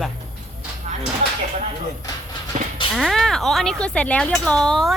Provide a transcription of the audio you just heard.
อ๋อ อันนี้คือเสร็จแล้วเรียบร้อ